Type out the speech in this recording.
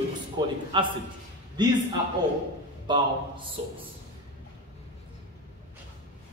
Cholic acid. These are all bile salts.